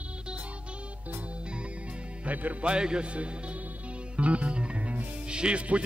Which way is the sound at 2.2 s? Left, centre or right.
Right.